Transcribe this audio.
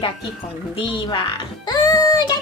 Aquí con Diva.